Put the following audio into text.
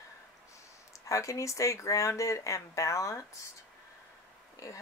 How can you stay grounded and balanced? You